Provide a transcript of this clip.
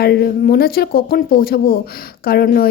আর মনে হচ্ছিলো কখন পৌঁছাবো, কারণ।